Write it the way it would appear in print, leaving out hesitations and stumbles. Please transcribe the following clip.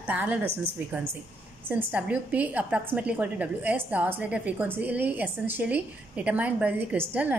Parallel resonance frequency. Since Wp approximately equal to Ws, the oscillator frequency is essentially determined by the crystal.